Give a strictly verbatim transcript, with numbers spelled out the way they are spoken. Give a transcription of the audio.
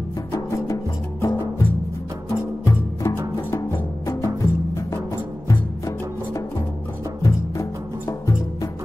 (no speech)